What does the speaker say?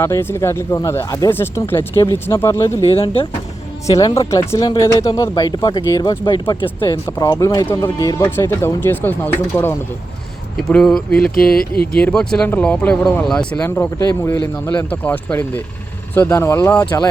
టాటా ఏసీలు వాటికి ఉన్నది. అదే system clutch cable ఇచ్చినా పర్లేదు, లేదంటే cylinder, clutch cylinder ఏదైతే ఉందో అది బయట పక్క గేర్ బాక్స్ బయట పక్క ఇస్తే ఇంత ప్రాబ్లం అయితే ఉండదు. గేర్ బాక్స్ అయితే డౌన్ చేసుకోవాల్సిన అవసరం కూడా ఉండదు. ఇప్పుడు వీళ్ళకి ఈ gear box cylinder లోపల ఇవ్వడం వల్ల సిలిండర్ ఒకటే 3800 ఎంతో కాస్ట్ పడింది. సో దానివల్ల చాలా.